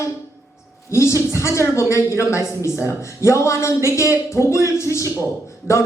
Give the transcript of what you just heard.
24절 보면 이런 말씀이 있어요. 여호와는 내게 복을 주시고.